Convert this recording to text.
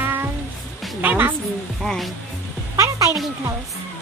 Hi, Bams. Hi. Paano tayo naging close?